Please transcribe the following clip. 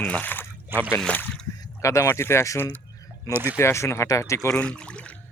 না, ভাববেন না। কাদামাটিতে আসুন, নদীতে আসুন, হাঁটাহাঁটি করুন।